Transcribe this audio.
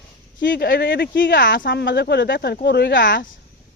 কি এটা কি গাছ? আম্মা যে করে দেখতেন করই গাছ।